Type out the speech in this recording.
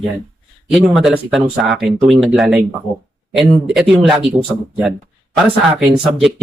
Yan. Yan yung madalas itanong sa akin tuwing nagla-live ako. And ito yung lagi kong sagot dyan. Para sa akin, subjective.